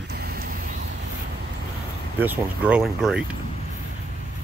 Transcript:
This one's growing great.